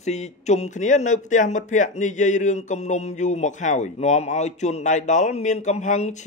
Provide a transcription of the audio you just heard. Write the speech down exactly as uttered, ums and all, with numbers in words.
ស៊ីជុំគ្នានៅផ្ទះមិត្តភ័ក្តិនិយាយរឿងគំនុំយូរមកហើយ នាំឲ្យជនដៃដល់មានកំហឹង។